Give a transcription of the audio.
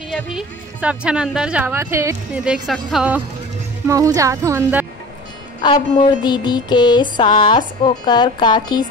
अभी सब झन अंदर जावत हे, ये देख सकथव, महू जात हूँ अंदर। अब मोर दीदी के सास, ओकर काकी।